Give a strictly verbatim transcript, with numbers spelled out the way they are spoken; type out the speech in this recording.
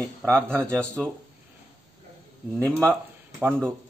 ప్రార్థన చేస్తూ నిమ్మ పండు.